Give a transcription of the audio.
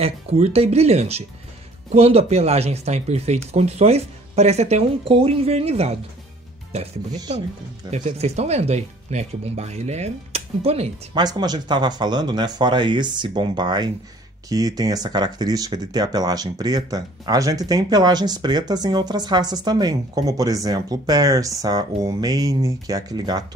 É curta e brilhante. Quando a pelagem está em perfeitas condições, parece até um couro envernizado. Deve ser bonitão. Vocês estão vendo aí, né? Que o Bombay, ele é imponente. Mas como a gente estava falando, né? Fora esse Bombay, que tem essa característica de ter a pelagem preta, a gente tem pelagens pretas em outras raças também, como por exemplo o persa, o Maine, que é aquele gato.